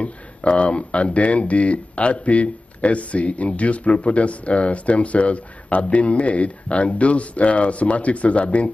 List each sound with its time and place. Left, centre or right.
0.0 s speech: left